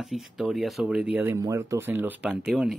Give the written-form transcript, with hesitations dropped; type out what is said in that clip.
Historias sobre Día de Muertos en los panteones.